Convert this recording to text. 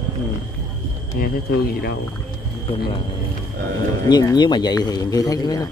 Ừ. Nghe thấy thương gì đâu. Nói chung là Nhưng nếu mà vậy thì khi thấy nó.